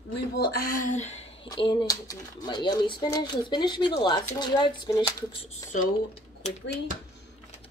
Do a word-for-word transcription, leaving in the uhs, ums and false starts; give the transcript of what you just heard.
We will add in my yummy spinach. The spinach should be the last thing you add. Spinach cooks so quickly.